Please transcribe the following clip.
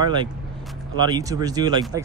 Like a lot of YouTubers do. Like